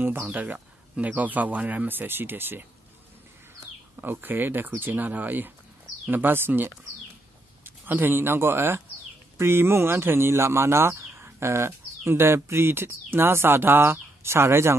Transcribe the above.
Ngu bang dat ga, ndai gaw verb 1 rai masai shi hte shi. Okay, dai hku chye na da ga i. Nambat 7. Anhte ni nang kaw e, pre mung anhte ni lama na, ndai pre na sa da sha rai jang